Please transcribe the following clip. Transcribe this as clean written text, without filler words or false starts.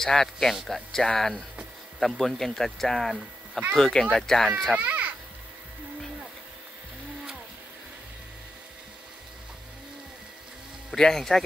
ชาติแก่งกระจาน ตำบลแก่งกระจานอำเภอแก่งกระจานครับ อุทยานแห่งชาติ